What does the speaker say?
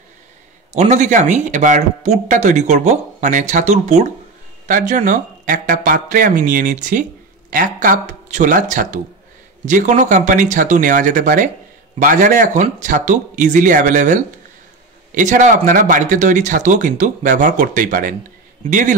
অন্যদিকে আমি এবার পুরটা তৈরি করব, মানে ছাতুর পুর। তার জন্য একটা পাত্রে আমি নিয়ে নিচ্ছি 1 কাপ ছোলার ছাতু। যে কোনো কোম্পানির ছাতু নেওয়া যেতে পারে, বাজারে এখন ছাতু ইজিলি অ্যাভেলেবেল। এছাড়াও আপনারা বাড়িতে তৈরি ছাতুও কিন্তু ব্যবহার করতেই পারেন। দিয়ে দিলাম।